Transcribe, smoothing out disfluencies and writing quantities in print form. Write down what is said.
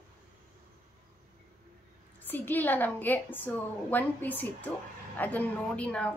ಸಿಗಲಿಲ್ಲ ನಮಗೆ. So one piece ಇತ್ತು, ಅದನ್ನು ನೋಡಿ ನಾವು.